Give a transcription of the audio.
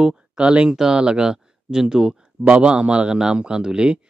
Kalengta laga juntu baba ama laga naam khan tu hoile.